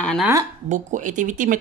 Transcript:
Anak-anak, buku aktiviti.